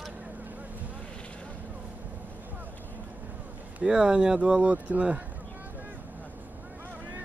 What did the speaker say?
И Аня Адволодкина.